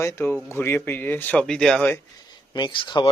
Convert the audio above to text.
তো ঘুরিয়ে ফিরিয়ে সবই দেওয়া হয়, মিক্স খাবার।